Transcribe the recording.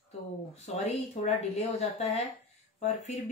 तो सॉरी थोड़ा डिले हो जाता है, पर फिर भी।